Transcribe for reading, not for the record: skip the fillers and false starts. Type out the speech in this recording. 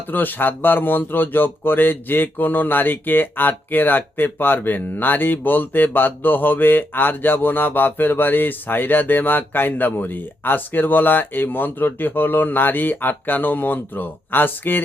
মাত্র 7বার মন্ত্র জপ করে যে কোনো নারীকে আটকে রাখতে পারবেন। নারী বলতে বাধ্য হবে, আর যাব না বাপের বাড়ি, সাইরা দেমা কাইন্দা মরি। আজকের বলা এই মন্ত্রটি হলো নারী আটকানো মন্ত্র। আজকের